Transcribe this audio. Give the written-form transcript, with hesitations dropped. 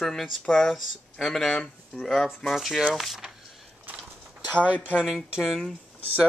Mintz-Plasse, Eminem, Ralph Macchio, Ty Pennington,